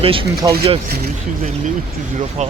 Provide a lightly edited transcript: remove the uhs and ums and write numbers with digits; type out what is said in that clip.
5 gün kalacaksınız, 250-300 euro falan.